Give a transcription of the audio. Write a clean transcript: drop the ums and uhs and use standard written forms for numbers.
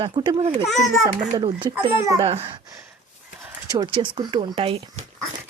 కుటుంబంలోని వ్యక్తులు మీ సంబంధాలు ఉద్రిక్తతలను కూడా చోటు చేసుకుంటూ ఉంటాయి.